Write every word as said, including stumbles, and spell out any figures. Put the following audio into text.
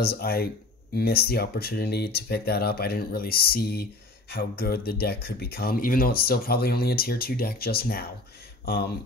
I missed the opportunity to pick that up, I didn't really see how good the deck could become, even though it's still probably only a tier two deck just now. Um,